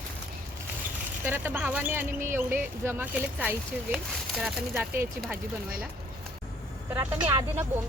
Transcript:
तर आता भावाने आणि मी एवढे जमा केले चाईचे वेल. तर आता मी जाते याची भाजी बनवायला. तर आता मी आधी ना बोंबील.